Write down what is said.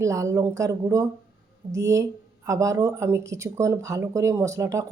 লাল লঙ্কার গুঁড়ো দিয়ে আবারও আমি কিছুক্ষণ ভালো করে মশলাটা।